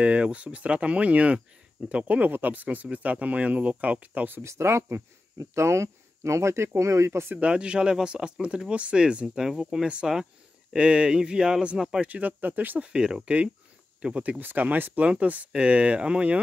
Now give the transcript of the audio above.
O substrato amanhã. Então, como eu vou estar buscando substrato amanhã no local que está o substrato, então não vai ter como eu ir para a cidade e já levar as plantas de vocês. Então eu vou começar a enviá-las na partir da terça-feira, ok? Que eu vou ter que buscar mais plantas amanhã.